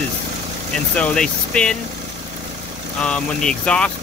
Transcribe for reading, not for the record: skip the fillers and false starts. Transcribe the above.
And so they spin when the exhaust